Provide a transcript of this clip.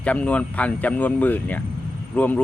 จำนวนพันจำนวนหมื่นเนี่ย รวม